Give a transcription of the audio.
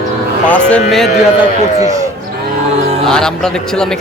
5 মে 2025। আর আমরা দেখছিলাম।